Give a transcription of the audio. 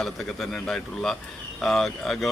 കാലത്തൊക്കെ തന്നെ ഉണ്ടായിട്ടുള്ള.